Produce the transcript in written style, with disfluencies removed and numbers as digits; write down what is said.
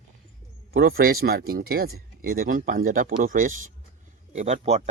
পুরো fresh marking, ঠিক আছে। এই দেখুন পাঞ্জাটা পুরো ফ্রেশ। এবার পরটা।